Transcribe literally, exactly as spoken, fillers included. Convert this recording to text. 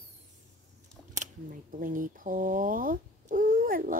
My blingy pole. Ooh, I love